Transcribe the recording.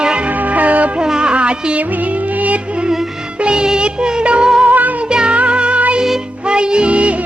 เธอพลาชีวิต ปลีดดวงใจ ขยี้